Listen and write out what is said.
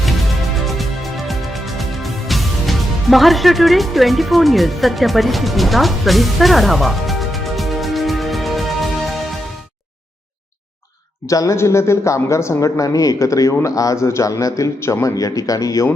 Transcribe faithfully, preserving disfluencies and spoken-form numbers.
Maharashtra today twenty four news, सत्य परिस्थितीचा सविस्तर आढावा. जालना जिल्ह्यातील कामगार संघटनांनी एकत्र येऊन आज जालन्यातील चमन या ठिकाणी येऊन.